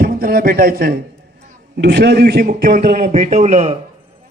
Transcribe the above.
मुख्यमंत्र्यांना भेटायचं आहे. दुसऱ्या दिवशी मुख्यमंत्र्यांना भेटवलं.